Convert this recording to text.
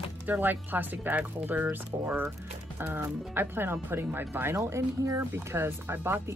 They're like plastic bag holders, or I plan on putting my vinyl in here because I bought the